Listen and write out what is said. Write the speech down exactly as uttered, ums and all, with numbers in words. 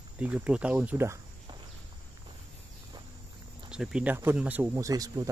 tiga puluh tahun sudah. Saya pindah pun masa umur saya sepuluh tahun.